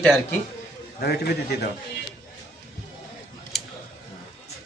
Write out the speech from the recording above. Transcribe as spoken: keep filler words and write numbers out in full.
আর কি। দাও, একটু দিয়ে দাও।